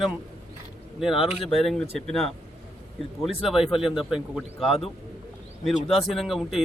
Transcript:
నేను ఆ రోజే బహిరంగంగా చెప్పిన, ఇది పోలీసుల వైఫల్యం తప్ప ఇంకొకటి కాదు. మీరు ఉదాసీనంగా ఉంటే.